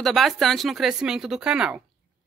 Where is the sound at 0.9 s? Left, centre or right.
Centre.